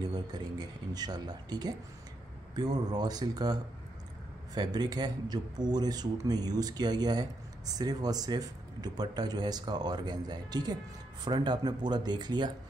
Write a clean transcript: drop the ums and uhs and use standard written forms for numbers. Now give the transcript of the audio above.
Deliver करेंगे इंशाल्लाह, ठीक है। Pure raw silk का फैब्रिक है जो पूरे सूट में यूज़ किया गया है। सिर्फ और सिर्फ दुपट्टा जो है इसका ऑर्गेन्जा है, ठीक है। फ्रंट आपने पूरा देख लिया।